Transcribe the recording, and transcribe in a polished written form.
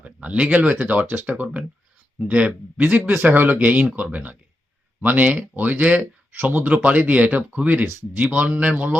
না, লিগেল ওয়েতে যাওয়ার চেষ্টা করবেন। যে ভিজিট ভিসা হলো গিয়ে ইন করবেন আগে, মানে ওই যে সমুদ্র পাড়ি দিয়ে, এটা খুবই রিস্ক, জীবনের মূল্য।